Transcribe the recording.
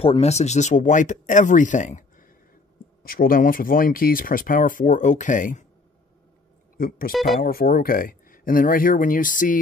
Important message, this will wipe everything. Scroll down once with volume keys, press power for OK. Oop, press power for OK. And then right here, when you see